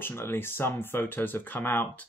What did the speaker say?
Unfortunately, some photos have come out.